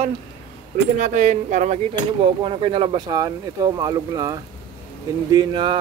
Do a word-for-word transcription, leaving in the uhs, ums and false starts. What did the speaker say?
Ulitin natin para makita nyo po kung ano kinalabasan. Ito, maalog na. Hindi na.